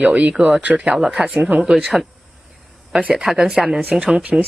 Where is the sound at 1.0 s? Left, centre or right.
Centre.